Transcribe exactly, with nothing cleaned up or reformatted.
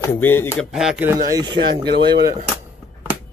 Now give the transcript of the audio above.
Convenient. You can pack it in the ice shack and get away with it.